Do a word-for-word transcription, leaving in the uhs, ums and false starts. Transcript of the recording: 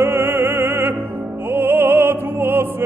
À toi.